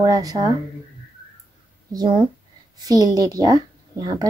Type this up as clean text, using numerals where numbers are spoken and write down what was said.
थोड़ा सा यूँ फील दे दिया यहाँ पर।